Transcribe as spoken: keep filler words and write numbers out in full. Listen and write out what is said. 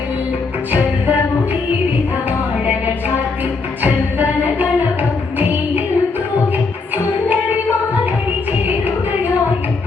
ചന്തമുടി വിധമാടകൾ ചാർത്തി ചന്ദന കളഭം മെയ്യിൽ തൂകി സുന്ദരി മാരണി ചേരുകയായി.